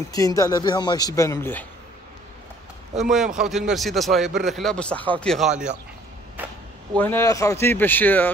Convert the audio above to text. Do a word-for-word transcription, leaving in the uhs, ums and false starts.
تيندا على بها ما يبان مليح. المهم خاوتي المرسيدس راهي بالركله، بصح خاوتي غالية. وهنايا خاوتي باش.